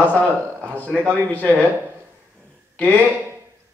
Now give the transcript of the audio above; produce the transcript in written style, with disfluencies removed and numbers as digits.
सा हंसने का भी विषय है कि।